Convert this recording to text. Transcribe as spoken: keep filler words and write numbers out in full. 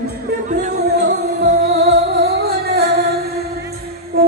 รับรองหมอลำ